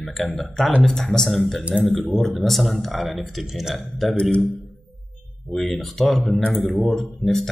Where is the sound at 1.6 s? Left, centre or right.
Right.